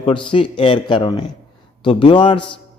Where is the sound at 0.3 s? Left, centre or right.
Left.